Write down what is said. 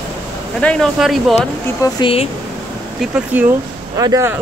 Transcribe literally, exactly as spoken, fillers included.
Ada Innova Reborn tipe V, tipe Q, ada.